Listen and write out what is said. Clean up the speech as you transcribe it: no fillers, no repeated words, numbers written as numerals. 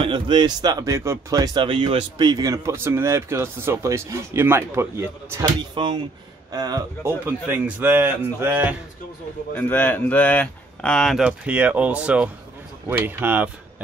Of this, that would be a good place to have a USB if you're going to put something there, because that's the sort of place you might put your telephone. Open things there and there and there and there, and up here also we have